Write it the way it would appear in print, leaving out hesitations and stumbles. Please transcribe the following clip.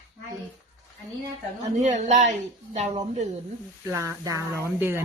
ให้อันนี้นะแต่ อันนี้ไล่ดาวล้อมเดือน ลาดาวล้อมเดือน